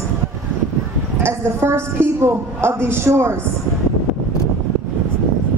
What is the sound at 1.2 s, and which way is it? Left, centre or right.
A woman's voice, right.